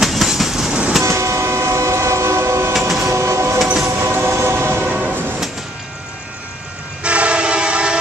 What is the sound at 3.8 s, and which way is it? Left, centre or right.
Train, right.